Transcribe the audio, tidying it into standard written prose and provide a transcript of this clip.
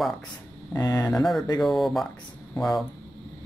Box and another big old box. Well,